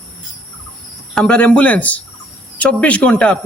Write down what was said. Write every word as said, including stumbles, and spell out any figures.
আমরা অ্যাম্বুলেন্স চব্বিশ ঘন্টা।